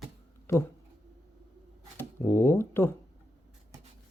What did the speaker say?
또. 오, 또.